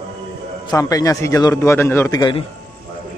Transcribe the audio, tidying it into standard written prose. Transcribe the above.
Sampainya si jalur 2 dan jalur 3 ini.